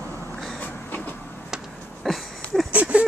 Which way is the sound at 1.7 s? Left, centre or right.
Centre.